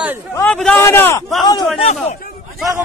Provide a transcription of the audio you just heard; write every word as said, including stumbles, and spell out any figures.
Bu da ana.